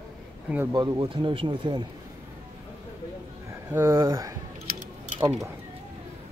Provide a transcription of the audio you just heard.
هنا البالوات، هنا وشنو ثاني؟ الله.